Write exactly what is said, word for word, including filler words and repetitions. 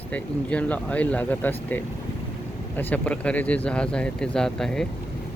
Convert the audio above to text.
त्या इंजिनला ऑइल लागत असते. अशा प्रकारे जे जहाज आहे ते जात आहे.